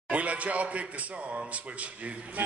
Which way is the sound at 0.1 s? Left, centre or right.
Right.